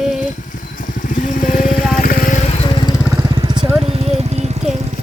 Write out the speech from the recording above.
দিনের আলো তুমি ছড়িয়ে দিতে।